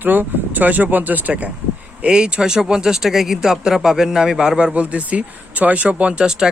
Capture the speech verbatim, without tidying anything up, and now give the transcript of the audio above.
ছয়শো পঞ্চাশ টাকা। এই ছয়শো পঞ্চাশ টাকায় কিন্তু আপনারা পাবেন না, আমি বারবার বলতেছি ছয়শো পঞ্চাশ টাকা।